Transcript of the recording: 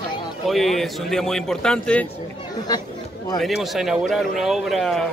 Hoy es un día muy importante. Venimos a inaugurar una obra.